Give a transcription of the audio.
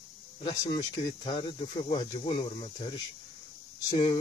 Ɛla ḥsab mamec kidi tharred, ufiɣ wa teǧǧi bu normal, tehrec.